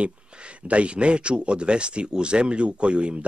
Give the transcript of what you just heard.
Da ih neću odvesti u zemlju koju im